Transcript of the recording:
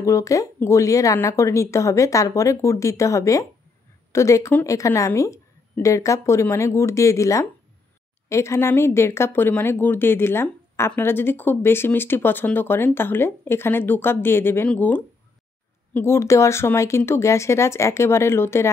গুলোকে গলিয়ে রান্না করে নিতে হবে, তারপরে গুড় দিতে হবে। তো দেখুন, এখানে আমি 1.5 কাপ পরিমাণে গুড় দিয়ে দিলাম। এখানে আমি 1.5 কাপ পরিমাণে গুড় দিয়ে দিলাম। আপনারা যদি খুব বেশি মিষ্টি পছন্দ করেন তাহলে এখানে 2 কাপ দিয়ে দেবেন গুড়। গুড় দেওয়ার সময় কিন্তু গ্যাসের আঁচ একেবারে লোতে।